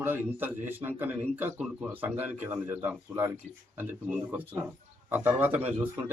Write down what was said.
కూడా ఇంత చేసినాక నేను ఇంకా సంఘానికి ఏదైనా చేద్దాం, కులానికి అని చెప్పి ముందుకు వస్తున్నాను. ఆ తర్వాత మేము చూసుకుంటే.